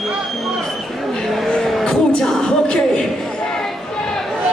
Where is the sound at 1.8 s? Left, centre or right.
Left.